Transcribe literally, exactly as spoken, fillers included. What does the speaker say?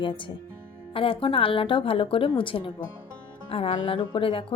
গেছে। আর এখন আলনাটাও ভালো করে মুছে নেব। আর আলনার উপরে দেখো।